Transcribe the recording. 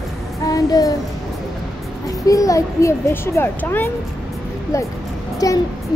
And I feel like we have wasted our time, like 10.